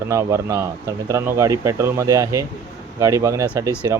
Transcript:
वर्ना. तर मित्रांनो, गाडी पेट्रोलमध्ये आहे. गाडी बघण्यासाठी श्रीराम.